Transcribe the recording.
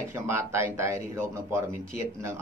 ខ្ញុំបាទតែងតែរិះរកនៅព័ត៌មានជាតិនិង